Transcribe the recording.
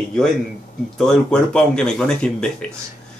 Yo en todo el cuerpo, aunque me clone 100 veces.